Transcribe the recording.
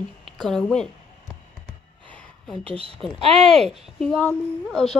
Gonna win. I'm just gonna. Hey, you got me. Oh,